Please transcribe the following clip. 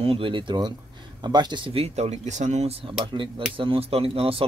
Mundo Eletrônico. Abaixo desse vídeo está o link desse anúncio, abaixo do link desse anúncio está o link da nossa